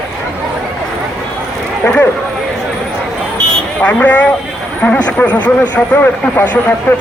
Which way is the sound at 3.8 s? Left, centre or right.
Left.